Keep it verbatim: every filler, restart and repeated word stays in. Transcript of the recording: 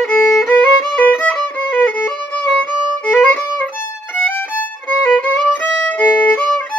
(no speech)